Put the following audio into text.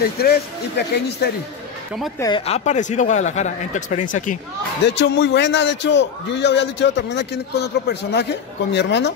3 y Pequeño Isteri. ¿Cómo te ha parecido Guadalajara en tu experiencia aquí? De hecho, muy buena. De hecho, yo ya había luchado también aquí con otro personaje, con mi hermano.